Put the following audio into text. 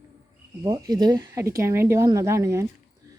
അപ്പോൾ ഇത് അടിക്കാൻ വേണ്ടി വന്നതാണ് ഞാൻ.